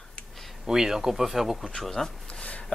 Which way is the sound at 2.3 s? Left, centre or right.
Left.